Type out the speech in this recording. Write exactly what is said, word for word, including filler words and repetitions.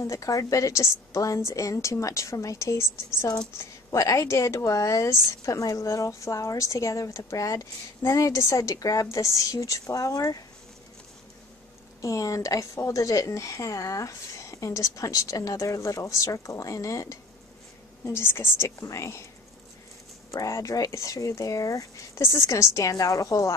The card, but it just blends in too much for my taste. So what I did was put my little flowers together with a brad, and then I decided to grab this huge flower and I folded it in half and just punched another little circle in it. I'm just gonna stick my brad right through there. This is gonna stand out a whole lot.